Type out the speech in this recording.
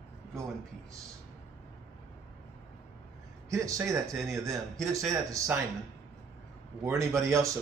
Go in peace. He didn't say that to any of them. He didn't say that to Simon or anybody else that